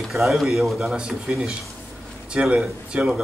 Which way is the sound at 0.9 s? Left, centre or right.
Centre.